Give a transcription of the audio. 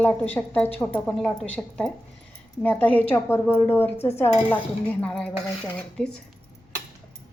लाटू शकताय, छोटं पण लाटू शकताय. मी आता हे चॉपर बोर्डवरचंच लाटून घेणार आहे बघा याच्यावरतीच.